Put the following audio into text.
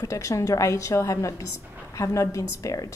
Protection under IHL have not been spared.